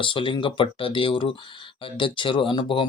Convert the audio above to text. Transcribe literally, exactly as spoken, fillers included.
ಬಸವಲಿಂಗ ಪಟ್ಟದೇವರು, ಅಧ್ಯಕ್ಷರು, ಅನುಭವ.